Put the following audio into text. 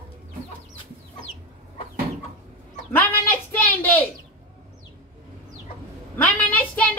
Mama Nakitende. Mama Nakitende.